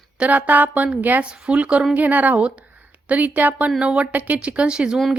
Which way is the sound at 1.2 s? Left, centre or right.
Right.